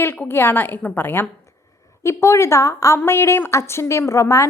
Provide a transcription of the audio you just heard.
ഏൽക്കുകയാണ് എന്ന് പറയാം. ഇപ്പോഴിതാ അമ്മയുടെയും അച്ഛന്റെയും റൊമാൻറ്റിക്.